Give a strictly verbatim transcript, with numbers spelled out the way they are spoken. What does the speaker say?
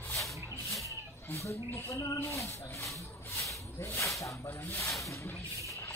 Ang galing mo pala, ano? Sabi niya, hindi, tsamba lang yun.